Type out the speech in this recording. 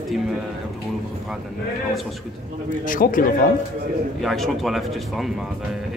Het team hebben we er gewoon over gepraat en alles was goed. Schrok je ervan? Ja, ik schrok er wel eventjes van, maar